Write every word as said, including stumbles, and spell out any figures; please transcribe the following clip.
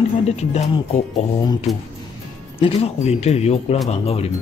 Twandibadde tuddamuko obuntu ne tuva ku bintu ebyo byokulaba nga buli.